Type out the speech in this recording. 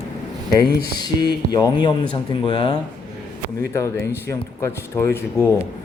NC 0이 없는 상태인 거야. 그럼 여기다가도 NC0 똑같이 더해주고.